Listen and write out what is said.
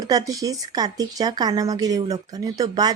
तर तशीच कार्तिकच्या कानामागे देऊ लागतो आणि तो बाद.